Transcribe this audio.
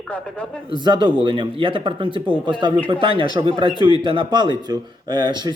Чекати, добре? З задоволенням. Я тепер принципово поставлю питання, що ви працюєте на палицю.